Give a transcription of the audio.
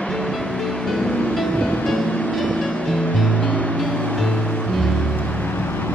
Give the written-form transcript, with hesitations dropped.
(no speech)